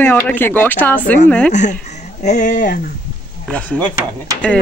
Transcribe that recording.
Tem hora que gosta assim, né? É, Ana. E assim nós faz, né? É.